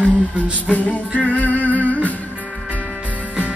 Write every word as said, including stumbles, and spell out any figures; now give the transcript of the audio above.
Been spoken.